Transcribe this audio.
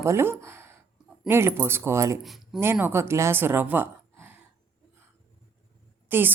నీళ్లు పోసుకోవాలి. నేను ఒక గ్లాసు రవ్వ.